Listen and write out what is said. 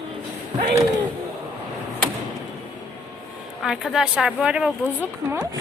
Arkadaşlar bu araba bozuk mu?